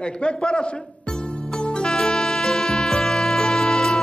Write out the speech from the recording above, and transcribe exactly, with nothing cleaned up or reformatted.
Ekmek parası.